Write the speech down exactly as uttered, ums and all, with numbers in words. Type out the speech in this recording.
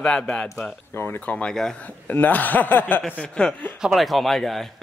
That bad, but. You want me to call my guy? No. How about I call my guy?